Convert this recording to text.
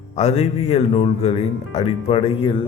அறிவியல் நூல்களின் அடிப்படையில்.